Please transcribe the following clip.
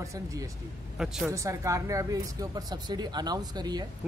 GST। अच्छा। जो सरकार ने अभी इसके ऊपर सब्सिडी अनाउंस करी है।